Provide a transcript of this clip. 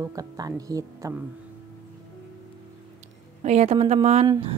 ketan hitam. Oh iya teman-teman,